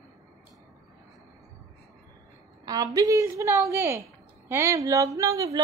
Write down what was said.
आप भी रील्स बनाओगे? हैं, व्लॉग बनाओगे?